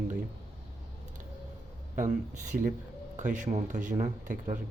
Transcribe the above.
Ben silip kayış montajını tekrar.